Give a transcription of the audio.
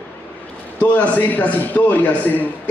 Todas estas historias en